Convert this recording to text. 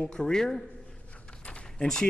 Career, and she